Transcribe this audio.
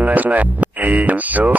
So.